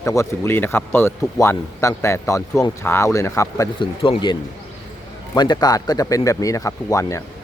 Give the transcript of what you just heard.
จังหวัดสิงห์บุรีนะครับ เปิดทุกวันตั้งแต่ตอนช่วงเช้าเลยนะครับไปจนถึงช่วงเย็น บรรยากาศก็จะเป็นแบบนี้นะครับ ทุกวันเนี่ย